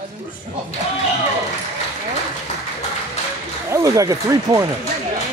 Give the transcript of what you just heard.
That looked like a three-pointer.